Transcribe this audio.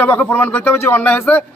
আমাকে প্রমাণ করতে হবে যে অন্যায় হয়েছে।